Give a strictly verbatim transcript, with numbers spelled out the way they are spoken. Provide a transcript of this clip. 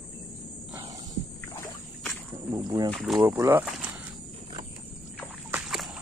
Bubu yang kedua pula.